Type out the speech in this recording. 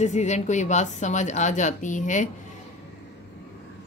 Season को ये बात समझ आ जाती है।